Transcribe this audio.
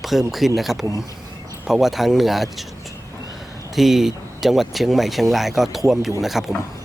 เพิ่มขึ้นนะครับผม เพราะว่าทางเหนือ ที่จังหวัดเชียงใหม่เชียงรายก็ท่วมอยู่นะครับผม